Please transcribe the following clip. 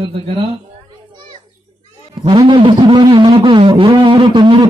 దగ్గర వరంగల్ డిస్టిక్ లోని మనకు 26/9.